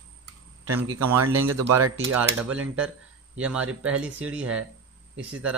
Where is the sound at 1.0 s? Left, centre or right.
Right.